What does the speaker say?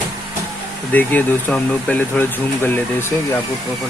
तो देखिए दोस्तों, हम लोग पहले थोड़ा जूम कर लेते हैं इसे कि आपको प्रॉपर।